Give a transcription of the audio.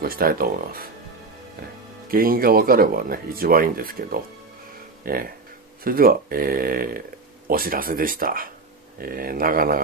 したいと思います。原因が分かればね、一番いいんですけど、それでは、お知らせでした。長々。